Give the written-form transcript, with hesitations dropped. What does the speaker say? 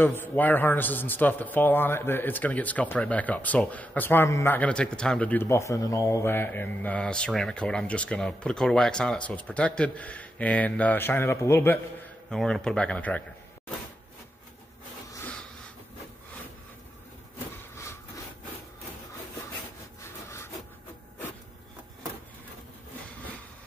Of wire harnesses and stuff that fall on it, that it's going to get scuffed right back up. So that's why I'm not going to take the time to do the buffing and all of that and ceramic coat. I'm just going to put a coat of wax on it so it's protected and shine it up a little bit, and we're going to put it back on the tractor.